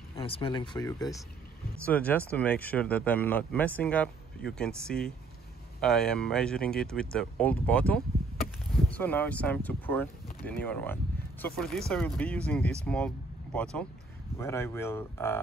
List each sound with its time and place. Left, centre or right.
0.2 s speech: centre